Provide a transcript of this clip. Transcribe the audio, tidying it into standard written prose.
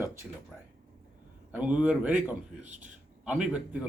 যাচ্ছিল প্রায়, এবং we are very confused. আমি ব্যক্তিগত।